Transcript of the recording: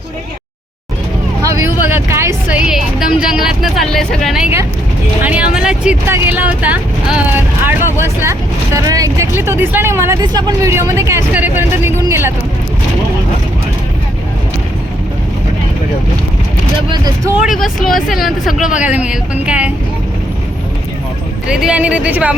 हा व्ह्यू बघा काय सही आहे, एकदम जंगलातनं चाललंय सगळं, नाही का? आणि आम्हाला चित्ता गेला होता आडवा बसला, तर एक्झॅक्टली तो दिसला नाही, मला दिसला पण व्हिडिओमध्ये कॅच करेपर्यंत निघून गेला तो. जबरदस्त. थोडी बसलो असेल ना तर सगळं बघायला मिळेल, पण काय. रिद्वी आणि रिद्वीचे बाबा.